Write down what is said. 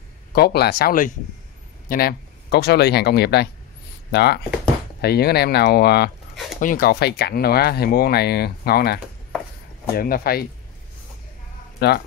Cốt là 6 ly nha anh em, cốt 6 ly hàng công nghiệp đây. Đó, thì những anh em nào có nhu cầu phay cạnh rồi á thì mua con này ngon nè. Giờ chúng ta phay đó.